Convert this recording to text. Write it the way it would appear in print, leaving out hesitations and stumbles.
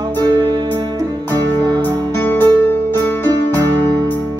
(no speech)